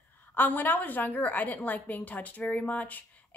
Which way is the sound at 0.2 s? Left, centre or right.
Left.